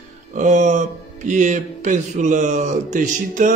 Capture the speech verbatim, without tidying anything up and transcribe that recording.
Uh, e pensulă teșită.